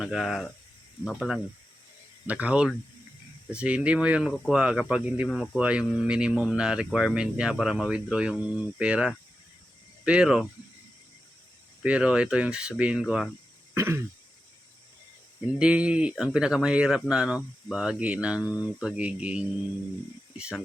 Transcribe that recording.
Ano pa lang, naka-hold. Kasi hindi mo yun makukuha kapag hindi mo makuha yung minimum na requirement niya para ma-withdraw yung pera. Pero ito yung sasabihin ko ha. Hindi, ang pinakamahirap na ano, bahagi ng pagiging isang